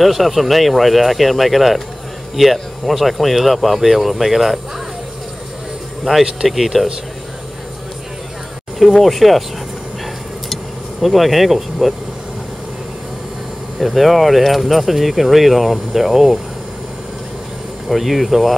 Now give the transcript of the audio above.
Does have some name right there. I can't make it out yet. Once I clean it up, I'll be able to make it out. Nice taquitos. Two more chefs. Look like Henckels, but if they are, they have nothing you can read on them. They're old or used a lot.